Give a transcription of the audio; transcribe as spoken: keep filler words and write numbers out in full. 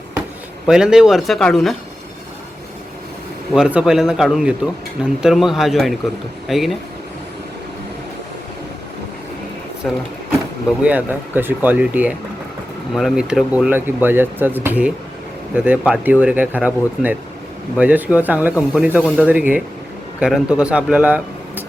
पहिल्यांदा हे वरचा काढू ना, वरचा पहिल्यांदा काढून घेतो, नंतर मग हा जॉईन करतो, आहे की नाही? चला बघूया आता कशी क्वालिटी आहे. मला मित्र बोलला की बजाजचाच घे, तर त्याच्या पाती वगैरे काय खराब होत नाहीत. बजाज किंवा चांगल्या कंपनीचा कोणता तरी घे, कारण तो कसा आपल्याला.